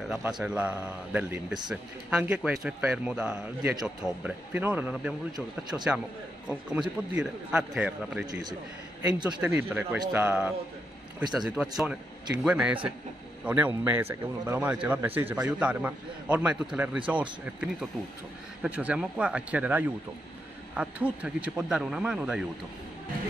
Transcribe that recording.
La base dell'INPS. Anche questo è fermo dal 10 ottobre. Finora non abbiamo ricevuto, perciò siamo, come si può dire, a terra precisi. È insostenibile questa situazione, 5 mesi, non è un mese che uno bene o male dice vabbè sì, ci fa aiutare, ma ormai tutte le risorse, è finito tutto. Perciò siamo qua a chiedere aiuto a tutti chi ci può dare una mano d'aiuto.